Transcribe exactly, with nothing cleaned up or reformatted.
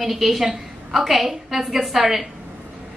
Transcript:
Communication. Oke, let's get started.